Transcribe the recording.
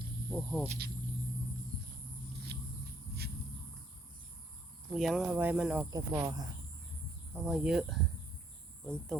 โอ้โห เลี้ยงเอาไว้มันออกจากบ่อค่ะ เพราะว่าเยอะ ฝนตก